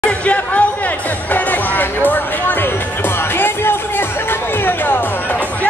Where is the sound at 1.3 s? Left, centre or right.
Left.